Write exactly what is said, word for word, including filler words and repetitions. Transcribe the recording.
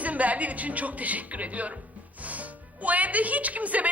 İzin verdiğin için çok teşekkür ediyorum. Bu evde hiç kimse